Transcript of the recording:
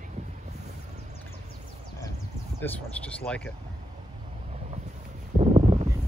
And this one's just like it.